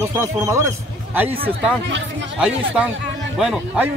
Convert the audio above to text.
Los transformadores, ahí están. Bueno, hay